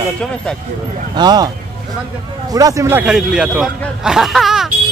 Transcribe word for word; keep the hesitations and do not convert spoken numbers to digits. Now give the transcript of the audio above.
बच्चों में स्टार्ट किया। हाँ, पूरा शिमला खरीद लिया तो।